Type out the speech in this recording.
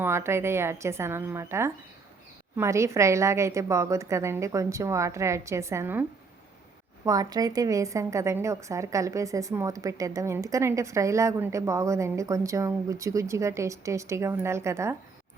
Water అయితే add చేశాను అనమాట. మరీ ఫ్రై లాగా అయితే బాగోదు కదండి, కొంచెం వాటర్ యాడ్ చేశాను. వాటర్ అయితే వేసాం కదండి, ఒకసారి కలిపేసేసి మూత పెట్టేద్దాం. ఎందుకనంటే ఫ్రై లాగా ఉంటే బాగోదండి, కొంచెం గుజ్జు గుజ్జుగా టేస్టీగా ఉండాలి కదా.